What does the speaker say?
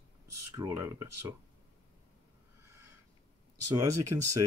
Scroll out a bit. So as you can see,